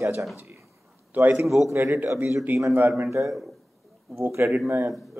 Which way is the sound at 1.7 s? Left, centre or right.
Right.